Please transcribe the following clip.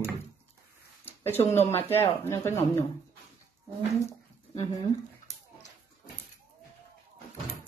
ไปชงนมมาแก้วนั่นขนมหนู อือหือ